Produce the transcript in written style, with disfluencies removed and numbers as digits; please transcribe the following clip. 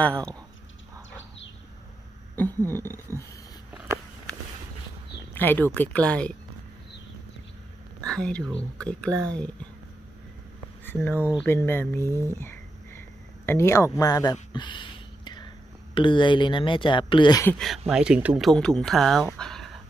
ว ให้ดูใกล้ๆ ให้ดูใกล้ๆ snow เป็นแบบนี้ อันนี้ออกมาแบบ เปลือยเลยนะแม่จ๋าเปลือย หมายถึงถุงทงถุงเท้า